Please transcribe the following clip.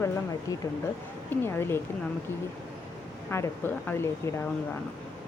വെള്ളം വറ്റിയിട്ടുണ്ട്. ഇനി അതിലേക്ക് നമുക്ക് ഈ അരപ്പ് അതിലേക്ക് ഇടാവുന്നതാണ്.